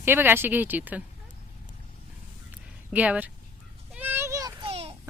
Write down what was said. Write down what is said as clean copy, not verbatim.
हे बघ, अशी घ्यायची इथून. घ्यावर.